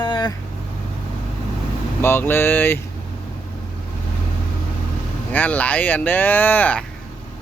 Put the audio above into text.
บอกเลย งานหลายกันเด้อ